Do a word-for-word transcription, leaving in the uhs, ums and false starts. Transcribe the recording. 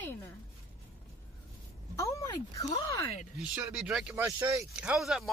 Oh my god. You shouldn't be drinking my shake. How is that my